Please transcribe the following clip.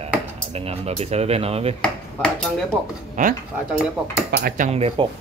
Dengan Babe siapa, Be? Nama Be? Pak Acang Depok. Hah? Pak Acang Depok. Pak Acang Depok.